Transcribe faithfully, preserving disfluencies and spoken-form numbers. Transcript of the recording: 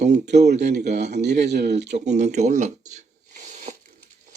겨울 되니까 한 이래저래 조금 넘게 올라갔지.